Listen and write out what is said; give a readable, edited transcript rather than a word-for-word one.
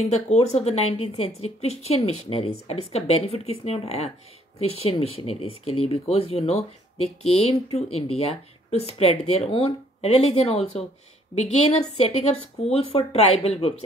In the course of the 19th century, Christian missionaries, अब इसका benefit किसने उठाया? Christian missionaries के लिए, because you know they came to India to spread their own religion also. Began up setting up schools for tribal groups.